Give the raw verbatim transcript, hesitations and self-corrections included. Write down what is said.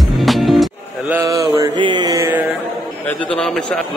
Hello, we're here. Nandito na kami sa.